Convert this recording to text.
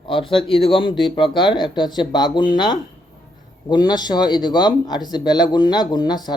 অর্থাৎ ঈদগম দুই প্রকার, একটা হচ্ছে বাগুন্না গুন্না সহ ঈদগম, আর হচ্ছে বেলা গুন্না গুন্না ছাড়া।